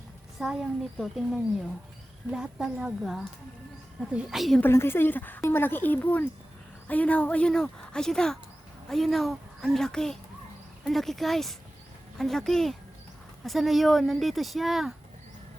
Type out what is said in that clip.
Sayang nito, tingnan nyo. Lahat talaga. Ayun pala guys, ayun na. Ay, malaking ibon. Ayun na, oh, ayun na, oh, ayun na. Ayun na, oh. Ang laki. Ang laki guys. Ang laki. Asan na yun? Nandito siya.